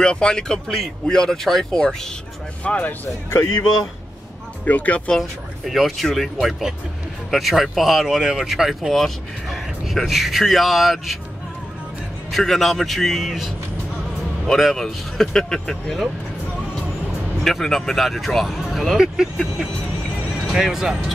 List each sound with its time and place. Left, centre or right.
0.0 s speech: centre
2.6 s speech: left
4.6 s speech: left
5.7 s speech: centre
12.3 s speech: centre
14.6 s speech: centre
17.4 s speech: centre